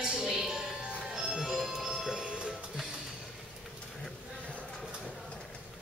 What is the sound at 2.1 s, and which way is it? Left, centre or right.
Music, right.